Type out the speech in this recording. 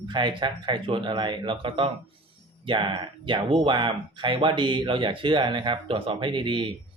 ใครชักใครชวนอะไร เราก็ต้อง อย่าวู่วาม ใครว่าดีเราอย่าเชื่อนะครับ ตรวจสอบให้ดีๆ